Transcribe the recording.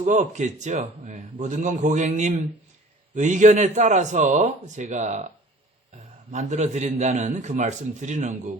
없겠죠. 예, 모든 건 고객님 의견에 따라서 제가 만들어 드린다는 그 말씀 드리는 거고.